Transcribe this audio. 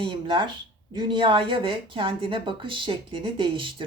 Deneyimler dünyaya ve kendine bakış şeklini değiştiriyor.